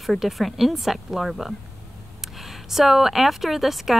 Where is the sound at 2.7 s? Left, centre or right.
Centre.